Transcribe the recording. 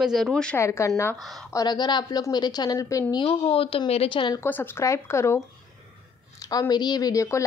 में ज़रूर शेयर करना। और अगर आप लोग मेरे चैनल पे न्यू हो तो मेरे चैनल को सब्सक्राइब करो और मेरी ये वीडियो को।